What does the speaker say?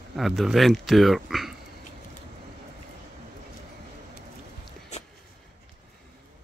Adventure.